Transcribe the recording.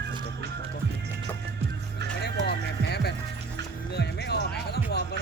ไม่ได้วอร์มไงแพ้แบบเหนื่อยยังไม่ออกไงก็ต้องวอร์มกัน